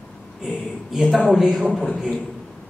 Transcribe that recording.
Y estamos lejos porque